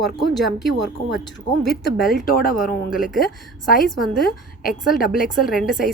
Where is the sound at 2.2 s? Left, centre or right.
Left.